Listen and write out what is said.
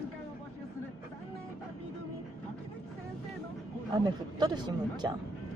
雨降っとるし、むっちゃん。